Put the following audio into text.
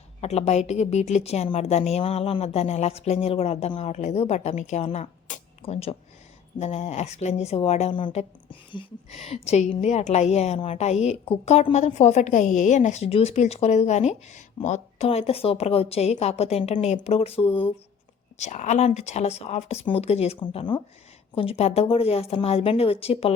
అట్లా బయటికి బీట్లు ఇచ్చాయి అనమాట. దాన్ని ఏమనాలో అన్న దాన్ని ఎలా ఎక్స్ప్లెయిన్ చేయాలో కూడా అర్థం కావట్లేదు. బట్ మీకు ఏమన్నా కొంచెం దాన్ని ఎక్స్ప్లెయిన్ చేసే వర్డ్ ఏమైనా ఉంటే చెయ్యండి. అట్లా అయ్యాయి అనమాట. అవి కుక్ అవుట్ మాత్రం పర్ఫెక్ట్గా అయ్యాయి. నెక్స్ట్ జ్యూస్ పీల్చుకోలేదు కానీ మొత్తం అయితే సూపర్గా వచ్చాయి. కాకపోతే ఏంటంటే నేను ఎప్పుడు కూడా చాలా అంటే చాలా సాఫ్ట్ స్మూత్గా చేసుకుంటాను. కొంచెం పెద్దగా కూడా చేస్తాను. మా హస్బెండ్ వచ్చి.